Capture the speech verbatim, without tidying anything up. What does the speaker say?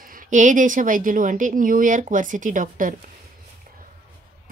ఏ దేశ వైద్యులు అంటే New York varsity doctor.